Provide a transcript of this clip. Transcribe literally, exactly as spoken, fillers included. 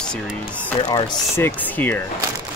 Series. There are six here.